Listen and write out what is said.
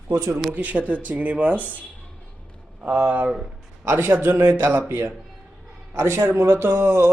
কচুরমুখির সাথে চিংড়ি মাছ, আর আরিশার জন্য এই তেলাপিয়া। আরিশার মূলত।